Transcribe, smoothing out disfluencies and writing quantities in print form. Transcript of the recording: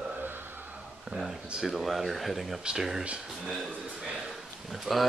And then you can see the ladder heading upstairs. And if I